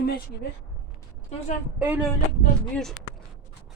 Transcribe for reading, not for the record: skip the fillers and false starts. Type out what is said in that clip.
Gümeç gibi. O yüzden öyle öyle gider büyür.